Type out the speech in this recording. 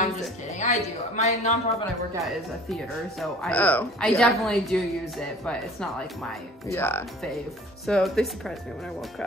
I'm just kidding. I do. My nonprofit I work at is a theater, so I definitely do use it, but it's not like my top fave. So they surprised me when I woke up.